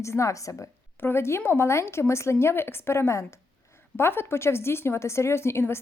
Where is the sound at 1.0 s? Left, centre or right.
Left.